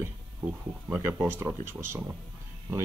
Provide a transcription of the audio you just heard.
Huhhuh, melkein post-rockiksi voisi sanoa. No niin.